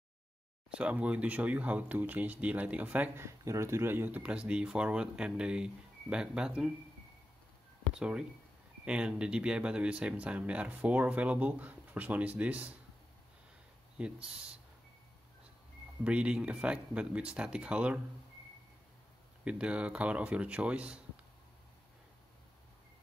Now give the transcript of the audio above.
So I'm going to show you how to change the lighting effect. In order to do that, you have to press the forward and the back button, sorry, and the DPI button at the same time. There are four available. First one is this. It's breathing effect, but with static color, with the color of your choice.